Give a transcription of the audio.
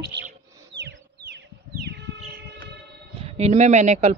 इनमें मैंने कल